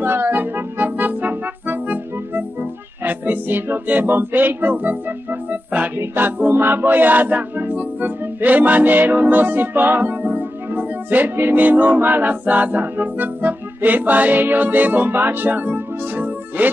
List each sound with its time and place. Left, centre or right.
0.0 s music: right